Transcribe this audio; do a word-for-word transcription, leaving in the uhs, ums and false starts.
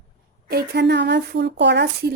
এখানে আমার ফুল করা ছিল।